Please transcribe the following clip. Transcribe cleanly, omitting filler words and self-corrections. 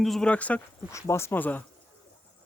Gündüz bıraksak bu kuş basmaz ha.